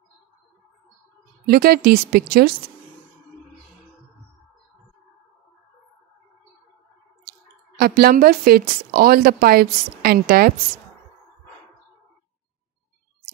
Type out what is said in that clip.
Look at these pictures. A plumber fits all the pipes and taps.